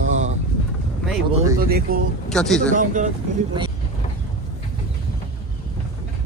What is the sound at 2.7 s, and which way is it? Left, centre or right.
Speech, right.